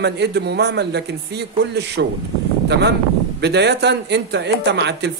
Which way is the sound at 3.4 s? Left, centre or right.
Right.